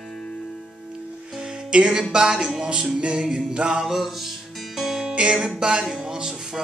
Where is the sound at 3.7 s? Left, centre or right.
Centre.